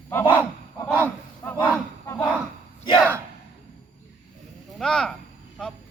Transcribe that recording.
ปังปังปังปังปังเยี่ย ตรงหน้าครับ